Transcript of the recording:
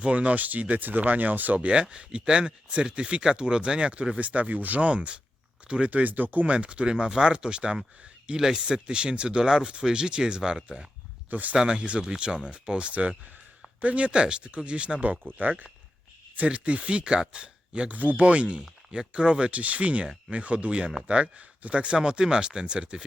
Wolności i decydowania o sobie. I ten certyfikat urodzenia, który wystawił rząd, który to jest dokument, który ma wartość tam ileś set tysięcy dolarów, twoje życie jest warte. To w Stanach jest obliczone, w Polsce pewnie też, tylko gdzieś na boku, tak? Certyfikat, jak w ubojni, jak krowę czy świnię my hodujemy, tak? To tak samo ty masz ten certyfikat.